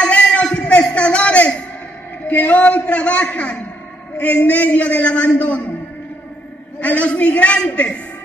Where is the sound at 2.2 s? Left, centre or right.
Left.